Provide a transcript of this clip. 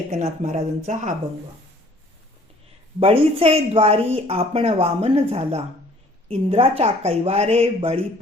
एकनाथ महाराजांचा हा अभंग. बळीचे द्वारी आपण वामन झाला, इंद्राच्या कैवारे बळी.